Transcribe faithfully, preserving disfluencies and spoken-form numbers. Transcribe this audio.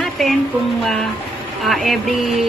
Natin kung uh, uh, every